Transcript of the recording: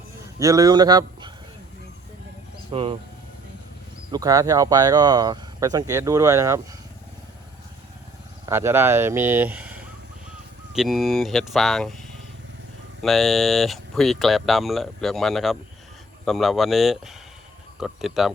อย่าลืมนะครับ ลูกค้าที่เอาไปก็ไปสังเกตดูด้วยนะครับ อาจจะได้มี กินเห็ดฟาง ใน ปุ๋ยแกลบดำและเปลือกมันนะครับ สำหรับวันนี้ กดติดตาม